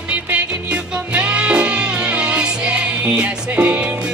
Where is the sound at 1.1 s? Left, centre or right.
Centre.